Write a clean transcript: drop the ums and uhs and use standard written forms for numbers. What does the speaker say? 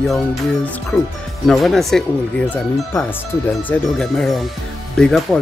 Young Girls crew. Now when I say old girls, I mean past students, don't get me wrong. Big up all.